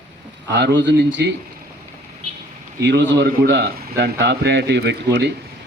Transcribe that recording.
ఆ రోజు నుంచి ఈ రోజు వరకు కూడా దాన్ని టాప్ ప్రయారిటీగా పెట్టుకొని.